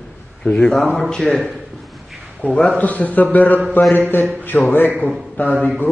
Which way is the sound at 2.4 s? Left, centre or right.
Left.